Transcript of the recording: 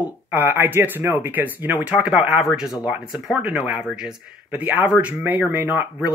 Idea to know because, you know, we talk about averages a lot and it's important to know averages, but the average may or may not really